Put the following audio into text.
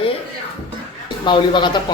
माऊली बघा आता.